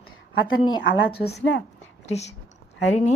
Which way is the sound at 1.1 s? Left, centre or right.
Left.